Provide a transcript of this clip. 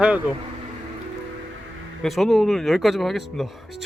사야죠. 네, 저는 오늘 여기까지만 하겠습니다.